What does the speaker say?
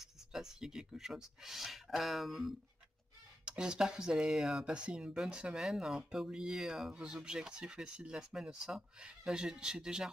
Ce qui se passe, s'il y a quelque chose. J'espère que vous allez passer une bonne semaine. Pas oublier vos objectifs aussi de la semaine, ça. Là, j'ai déjà